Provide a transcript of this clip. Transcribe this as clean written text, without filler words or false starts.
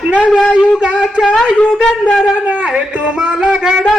नव्या युगाच्या युगंधरन आहे तुम्हाला.